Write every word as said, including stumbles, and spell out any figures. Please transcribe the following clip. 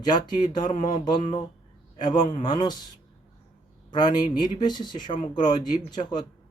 জাতি, ধর্ম, বর্ণ এবং মানুষ প্রাণী নির্বিশেষে সমগ্র জীবজগৎ।